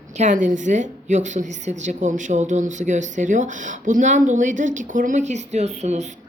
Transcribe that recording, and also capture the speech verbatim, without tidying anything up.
Kendinizi yoksun hissedecek olmuş olduğunuzu gösteriyor. Bundan dolayıdır ki korumak istiyorsunuz.